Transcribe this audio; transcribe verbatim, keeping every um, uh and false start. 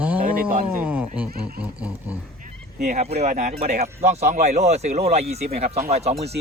เออในตอนซื้อ อืมอืมอืมอืมอืม นี่ครับผู้ใดว่านะก็บ่ได้ครับลองสองร้อยโลซื้อโลร้อยยี่สิบนี่ครับสองร้อยสองหมื่น